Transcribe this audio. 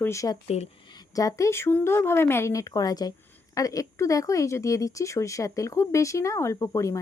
সরিষার তেল, যাতে সুন্দরভাবে ম্যারিনেট করা যায়। আর একটু দেখো এই যে দিয়ে দিচ্ছি সরিষার তেল, খুব বেশি না, অল্প পরিমাণ।